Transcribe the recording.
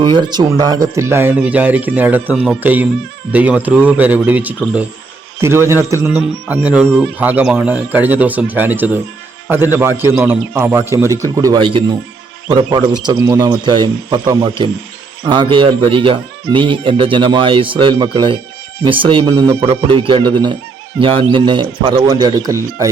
ഉയർച്ച ഉണ്ടാകത്തില്ല എന്ന് വിചാരിക്കുന്ന ഇടത്തു നിന്നൊക്കെയും ദൈവം എത്രയോ പേരെ വിടുവിച്ചിട്ടുണ്ട്. തിരുവചനത്തിൽ നിന്നും അങ്ങനെ ഒരു ഭാഗമാണ് കഴിഞ്ഞ ദിവസം ധ്യാനിച്ചത്. അതിന്റെ ബാക്കിയെന്നോണം ആ വാക്യം ഒരിക്കൽ കൂടി വായിക്കുന്നു. പുറപ്പാട് പുസ്തകം 3-ാം അധ്യായം 10-ാം വാക്യം. ആകയാൽ വരിക, നീ എന്റെ ജനമായ ഇസ്രായേൽ മക്കളെ മിസ്രയീമിൽ നിന്ന് പുറപ്പെടുവിക്കേണ്ടതിന് ഞാൻ നിന്നെ ഫറവോന്റെ അടുക്കൽ.